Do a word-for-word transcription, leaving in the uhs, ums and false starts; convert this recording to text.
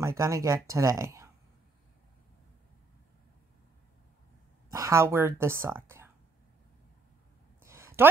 Am I gonna get today? Howard the Suck. Do I